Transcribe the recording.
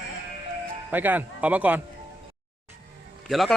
ไปกันออกมาก่อน เดี๋ยวเรากำลัง